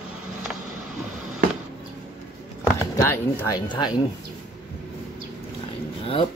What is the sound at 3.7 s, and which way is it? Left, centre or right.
Speech, centre.